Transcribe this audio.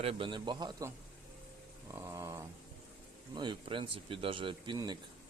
Риби небагато. Ну і в принципі навіть пінник.